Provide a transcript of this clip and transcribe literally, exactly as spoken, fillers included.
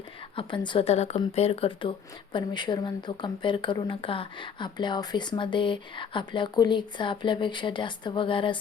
आपण स्वतःला कम्पेअर करतो. परमेश्वर म्हणतो, कम्पेअर करू नका. आपल्या ऑफिसमध्ये आपल्या कुलिगचा आपल्यापेक्षा जास्त पगार.